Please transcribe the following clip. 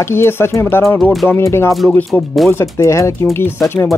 बाकी ये सच में बता रहा हूँ, रोड डोमिनेटिंग आप लोग इसको बोल सकते हैं, क्योंकि सच में।